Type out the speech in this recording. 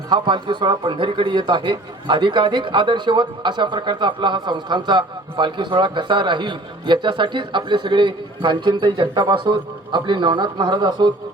हा पालखी सोहळा पंढरीकडे येत आहे. अधिकाधिक आदर्शवत अशा प्रकारचा आपला हा संस्थांचा पालखी सोहळा कसा राहील याच्यासाठीच आपले सगळे कांचनताई जगताप असोत, आपले नवनाथ महाराज असोत.